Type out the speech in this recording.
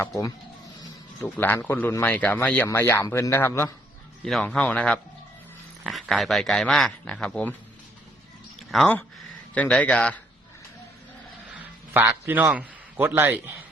ครับผม ลูกหลานคนรุ่นใหม่ก็มาเยี่ยมมายามเพิ่นนะครับเนาะพี่น้องเฮานะครับ อ่ะไกลไปไกลมานะครับ ผม เอาจังไดกะ ฝากพี่น้องกดไลค์